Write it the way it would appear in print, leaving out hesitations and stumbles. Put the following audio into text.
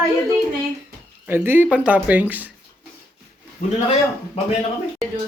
Tayo din eh. Eh di, pan-toppings. Muna na kayo. Mamaya na kami.